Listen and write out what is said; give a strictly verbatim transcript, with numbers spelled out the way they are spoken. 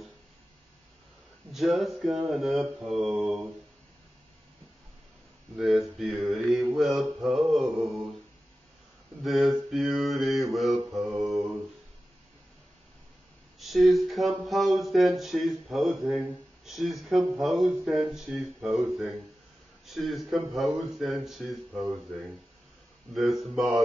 Just gonna pose. This beauty will pose. This beauty will pose. She's composed and she's posing. She's composed and she's posing. She's composed and she's posing. This model.